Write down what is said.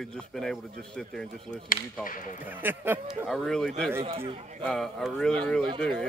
Just been able to just sit there and just listen to you talk the whole time. I really do. Thank you. I really, really do.